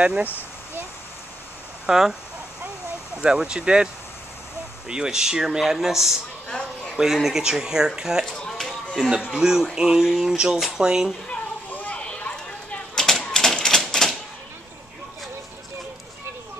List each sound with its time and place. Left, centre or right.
1.9 s speech: centre
3.2 s speech: centre
8.3 s a sound: centre
9.0 s speech: centre
11.2 s children playing: left
12.0 s a sound: left
12.9 s typewriter: centre